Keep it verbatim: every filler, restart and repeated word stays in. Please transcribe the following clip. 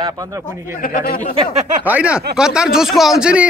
पन्ध्र कुनी के निकाले। होइन, कतार जसको आउँछ नि।